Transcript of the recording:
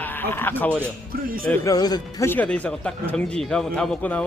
딱 가버려. 그래, 있어요. 예, 그럼 여기서 표시가 돼 있어서 딱 정지 가면 다 먹고 나면.